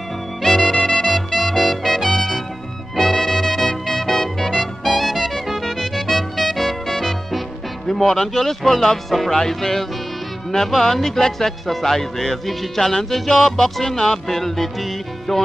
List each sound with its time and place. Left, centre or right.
0.4 s music: centre